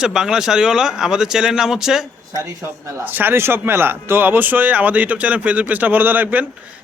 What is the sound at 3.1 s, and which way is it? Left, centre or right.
A man's voice, right.